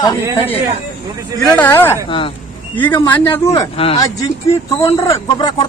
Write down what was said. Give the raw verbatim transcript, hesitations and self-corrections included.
ಇಲ್ಲ, ಈಗ ಮಾನ್ಯ ಅದು ಆ ಜಿಂಕಿ ತಗೊಂಡ್ರ ಗೊಬ್ಬರ.